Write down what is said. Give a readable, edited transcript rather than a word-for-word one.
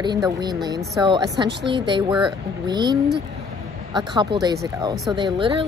The weanlings. So essentially they were weaned a couple days ago. So they literally